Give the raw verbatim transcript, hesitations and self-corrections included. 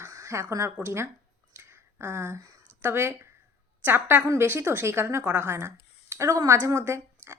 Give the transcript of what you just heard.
এখন আর করি না। তবে চাপটা এখন বেশি তো, সেই কারণে করা হয় না। এরকম মাঝে মধ্যে।